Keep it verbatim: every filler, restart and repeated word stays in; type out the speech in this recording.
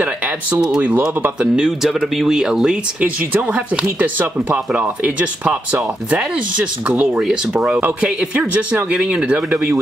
That I absolutely love about the new W W E Elites is you don't have to heat this up and pop it off. It just pops off. That is just glorious, bro. Okay, if you're just now getting into W W